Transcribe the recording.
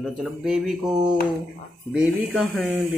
चलो चलो बेबी को, बेबी कहाँ है?